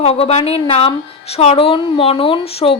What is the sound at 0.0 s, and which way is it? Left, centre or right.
Speech, left.